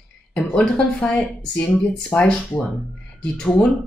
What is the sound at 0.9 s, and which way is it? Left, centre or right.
A woman's voice, left.